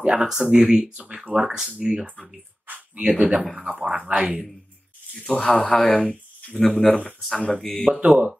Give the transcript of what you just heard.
Anak sendiri, sampai keluarga sendiri lah begitu. Dia tidak menganggap orang lain. Itu hal-hal yang benar-benar berkesan bagi Betul.